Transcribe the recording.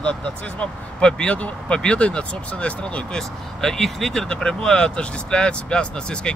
Над нацизмом, победой над собственной страной. То есть их лидер напрямую отождествляет себя с нацистской.